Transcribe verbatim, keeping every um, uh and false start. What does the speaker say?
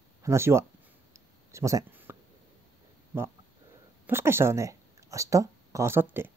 話はしません。まあ、もしかしたらね、明日か明後日。